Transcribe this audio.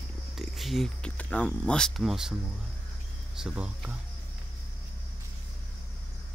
देखिए कितना मस्त मौसम हुआ है सुबह का।